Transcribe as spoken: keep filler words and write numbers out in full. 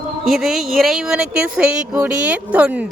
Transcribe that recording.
இது இறைவனுக்கு செய்யக்கூடிய தொண்டு.